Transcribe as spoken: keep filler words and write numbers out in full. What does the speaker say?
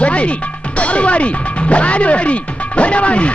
വാരി, മറുവാരി, നാലുവാരി, ധനവാരി.